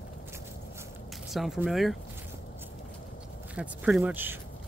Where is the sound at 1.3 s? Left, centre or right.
Centre.